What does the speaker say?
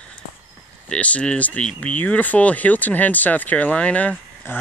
This is the beautiful Hilton Head, South Carolina.